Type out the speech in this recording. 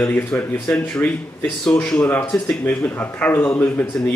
Early 20th century, this social and artistic movement had parallel movements in the